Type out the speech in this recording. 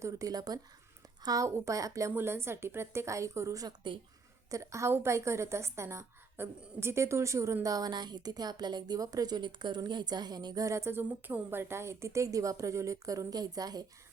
चतुर्थीला पण हा उपाय आपल्या मुलांसाठी प्रत्येक आई करू शकते. तर हा उपाय करत असताना जिथे तुळशी वृंदावन आहे तिथे आपल्याला एक दिवा प्रज्वलित करून घ्यायचा आहे आणि घराचा जो मुख्य उंबरठा आहे तिथे एक दिवा प्रज्वलित करून घ्यायचा आहे.